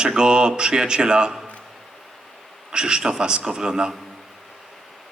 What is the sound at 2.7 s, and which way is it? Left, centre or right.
Speech, right.